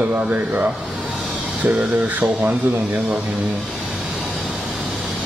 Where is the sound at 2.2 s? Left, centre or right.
Right.